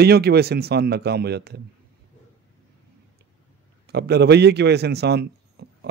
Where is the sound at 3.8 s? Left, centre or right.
Right.